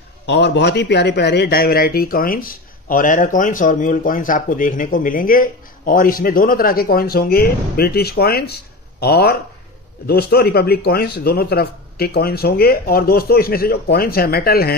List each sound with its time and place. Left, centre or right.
0.3 s a man's voice: left